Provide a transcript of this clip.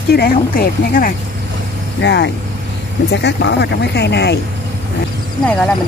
Chứ để không kịp nha các bạn. Rồi mình sẽ cắt bỏ vào trong cái khay này. Cái này gọi là mình.